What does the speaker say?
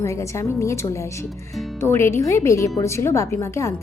হয়ে গেছে, আমি নিয়ে চলে আসি। তো রেডি হয়ে বেরিয়ে পড়েছিল বাপিমাকে আনতে।